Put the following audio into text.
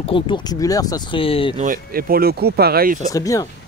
Contour tubulaire, ça serait. Ouais. Et pour le coup, pareil. Ça serait bien.